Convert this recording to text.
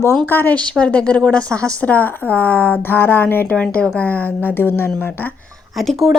ఓంకారేశ్వర్ దగ్గర కూడా సహస్ర ధార అనేటువంటి ఒక నది ఉందన్నమాట. అది కూడా.